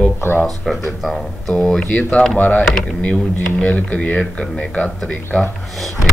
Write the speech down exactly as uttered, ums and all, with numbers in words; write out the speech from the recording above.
Cross कर देता हूँ। तो ये था हमारा एक new Gmail create करने का तरीका।